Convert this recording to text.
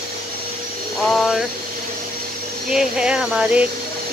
और ये है हमारे।